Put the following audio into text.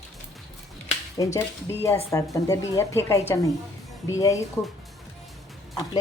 यांच्यात बिया असतात, पण त्या बिया फेकायच्या नाही. बियाही खूप आपल्या.